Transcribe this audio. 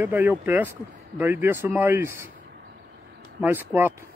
Daí eu pesco, daí desço mais 4.